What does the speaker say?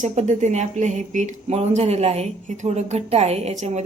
अशा पद्धतीने आपलं हे पीठ मळून झालेलं आहे. हे थोडं घट्ट आहे, याच्यामध्ये.